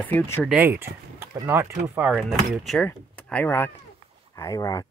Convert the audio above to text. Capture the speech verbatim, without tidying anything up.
Future date, but not too far in the future. Hi, Rock. Hi, Rock.